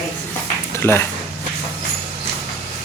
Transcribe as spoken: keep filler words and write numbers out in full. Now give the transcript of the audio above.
Tleh.